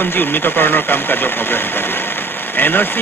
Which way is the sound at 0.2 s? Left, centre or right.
Left.